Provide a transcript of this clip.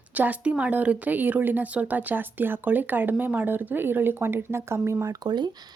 ಜಾಸ್ತಿ ಮಾಡೋರಿದ್ದರೆ ಈರುಳ್ಳಿನ ಸ್ವಲ್ಪ ಜಾಸ್ತಿ ಹಾಕ್ಕೊಳ್ಳಿ, ಕಡಿಮೆ ಮಾಡೋರಿದ್ದರೆ ಈರುಳ್ಳಿ ಕ್ವಾಂಟಿಟಿನ ಕಮ್ಮಿ ಮಾಡ್ಕೊಳ್ಳಿ.